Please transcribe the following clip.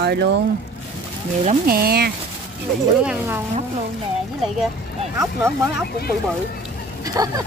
Rồi luôn. Nhiều lắm nghe. Nướng ăn ngon lắm luôn nè, với lại ốc nữa, mớ ốc cũng bự bự.